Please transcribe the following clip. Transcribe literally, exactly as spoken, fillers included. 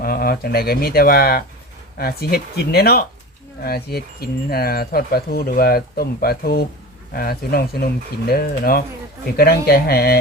เอาเอาจังใดก็มีแต่ว่า อ่าสิเฮ็ดกินเด้เนาะอ่าสิเฮ็ดกินอ่าทอดปลาทูหรือว่าต้มปลาทูอ่าสู่น้องสู่นมกินเด้อเนาะเป็นกำลังใจให้.